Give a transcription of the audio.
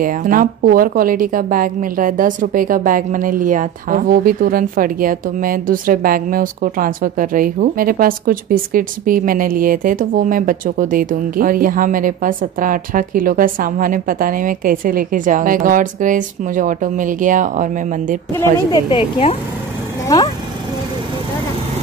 इतना poor quality का bag मिल रहा है। 10 रुपए का बैग मैंने लिया था और वो भी तुरंत फट गया, तो मैं दूसरे बैग में उसको ट्रांसफर कर रही हूँ। मेरे पास कुछ बिस्किट्स भी मैंने लिए थे तो वो मैं बच्चों को दे दूंगी। और यहाँ मेरे पास 17-18 किलो का सामान है, पता नहीं मैं कैसे लेके जाऊँगी। By God's grace मुझे ऑटो मिल गया और मैं मंदिर पहुँच गई। नहीं देते हैं क्या? हाँ।